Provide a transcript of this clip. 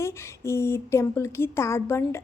ఈ టెంపుల్కి తాడ్బండ్.